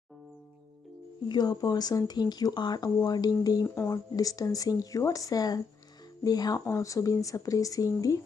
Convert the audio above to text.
Your person think you are avoiding them or distancing yourself. They have also been suppressing the